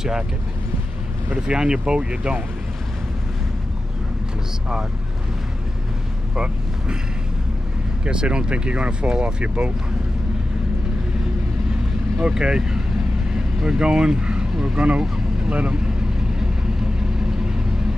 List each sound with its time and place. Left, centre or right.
1.5 s speech: centre
6.3 s speech: centre
8.0 s speech: centre
12.2 s speech: centre